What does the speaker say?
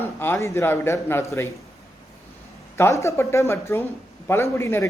ஆதிதிராவிடர் நலத்துறை. தாழ்த்தப்பட்ட மற்றும் பழங்குடியினருக்கு.